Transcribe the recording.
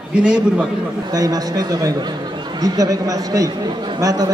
विनयपूर्वक दाइ मास्कै तपाईँको, दिदी तपाईँको मास्कै मा तपाईँ।